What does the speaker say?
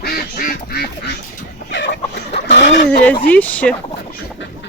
Ой, грязище.